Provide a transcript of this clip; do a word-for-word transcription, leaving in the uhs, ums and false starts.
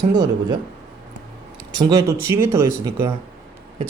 생각을 해보자. 중간에 또 G베타가 있으니까.